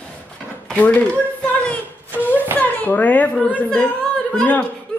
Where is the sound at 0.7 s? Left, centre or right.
Centre.